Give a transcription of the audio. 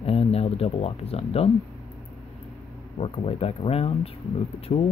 And now the double lock is undone. Work our way back around, remove the tool.